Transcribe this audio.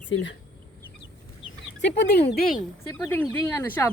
Sila. Si Pudingding. Si Pudingding, ano siya,